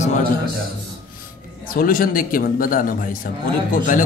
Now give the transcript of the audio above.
Solution देख के मत बताना भाई साहब, और इसको पहले।